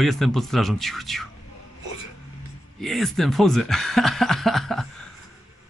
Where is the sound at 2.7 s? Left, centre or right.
Centre.